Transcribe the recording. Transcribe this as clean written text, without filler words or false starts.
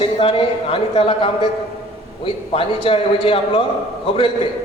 शेंगदाणे आणि त्याला काय म्हणतात, पाणीच्या ऐवजी आपलं खोबरेल तेल.